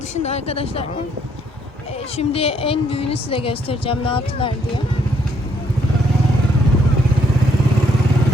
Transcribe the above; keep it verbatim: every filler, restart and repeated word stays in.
Dışında arkadaşlar, e, şimdi en büyüğünü size göstereceğim ne yaptılar diye.